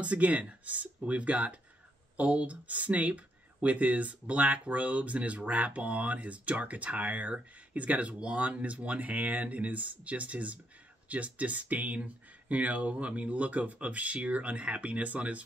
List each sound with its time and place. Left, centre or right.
0.0 s speech: right
8.1 s speech: right